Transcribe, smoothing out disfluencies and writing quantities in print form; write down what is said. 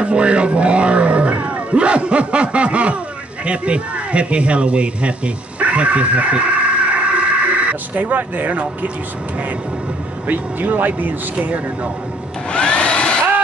Way of horror. Happy, happy Halloween, happy, happy, happy. Now stay right there and I'll get you some candy. But do you like being scared or not?